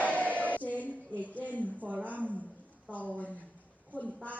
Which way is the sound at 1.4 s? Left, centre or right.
Right.